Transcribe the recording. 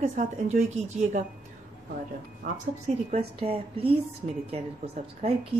के साथ एंजॉय कीजिएगा। और आप सबसे रिक्वेस्ट है, प्लीज़ मेरे चैनल को सब्सक्राइब कीजिए।